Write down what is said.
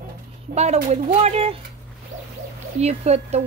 Bottle with water. You put the